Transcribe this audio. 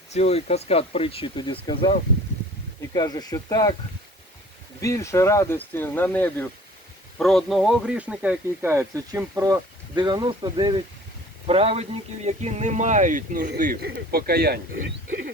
Цілий каскад притчі тоді сказав і каже, що так більше радості на небі про одного грішника, який кається, чим про 99 праведників, які не мають нужди в покаянні.